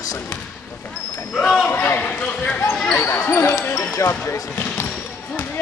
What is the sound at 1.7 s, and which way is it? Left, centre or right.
Speech, left.